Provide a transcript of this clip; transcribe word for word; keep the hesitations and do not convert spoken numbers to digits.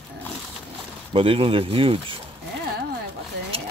But these ones are huge. Yeah, I'm like, what the hell?